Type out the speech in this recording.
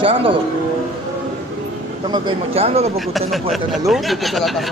Mochándolo. Tengo que ir mochándolo porque usted no puede tener luz y usted se la está.